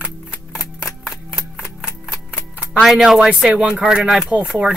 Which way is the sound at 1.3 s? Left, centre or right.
Centre.